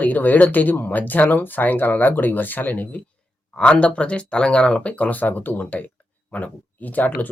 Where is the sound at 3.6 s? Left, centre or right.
Centre.